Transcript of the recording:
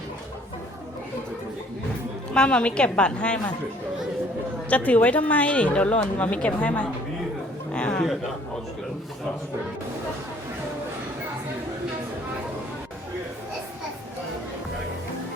มามามิเก็บบัตรให้มา จะถือไว้ทำไมเดี๋ยวหล่นมามิเก็บให้มา อ่า